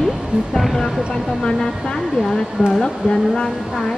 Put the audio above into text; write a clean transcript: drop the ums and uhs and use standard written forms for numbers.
Bisa melakukan pemanasan di alat balok dan lantai.